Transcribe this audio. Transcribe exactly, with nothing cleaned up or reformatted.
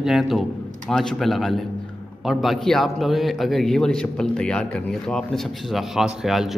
जाएँ तो पाँच रुपये लगा लें। और बाकी आपने अगर ये वाली चप्पल तैयार करनी है तो आपने सबसे ख़ास ख्याल जो।